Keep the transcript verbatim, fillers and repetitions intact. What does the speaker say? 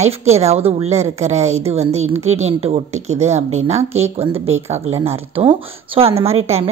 நைஃப்க்கு ஏதாவது உள்ளே இருக்கிற இது வந்து இன்க்ரீடியண்ட்டு ஒட்டிக்குது அப்படின்னா கேக் வந்து பேக் ஆகலைன்னு அர்த்தம். ஸோ அந்த மாதிரி டைமில்.